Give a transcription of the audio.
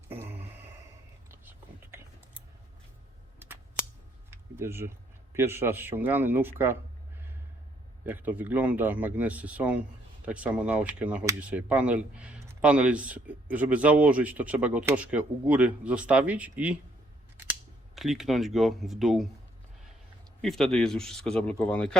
Sekundkę. Widać, że pierwszy raz ściągany, nówka. Jak to wygląda, magnesy są. Tak samo na ośkę nachodzi sobie panel. Panel jest, żeby założyć, to trzeba go troszkę u góry zostawić i kliknąć go w dół. I wtedy jest już wszystko zablokowane.